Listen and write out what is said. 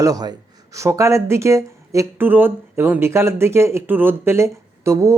হয়। সকালের দিকে একটু রোদ এবং বিকালের দিকে একটু রোদ পেলে তবুও।